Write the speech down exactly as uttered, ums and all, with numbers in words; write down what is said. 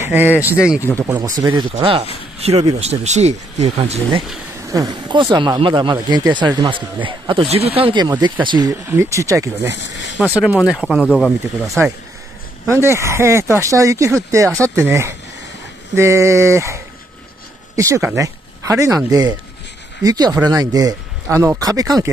えー、自然雪のところも滑れるから、広々してるし、っていう感じでね。うん。コースはまあ、まだまだ限定されてますけどね。あと、塾関係もできたし、ちっちゃいけどね。まあ、それもね、他の動画見てください。なんで、えっと、明日雪降って、明後日ね。で、一週間ね、晴れなんで、雪は降らないんで、あの、壁関係。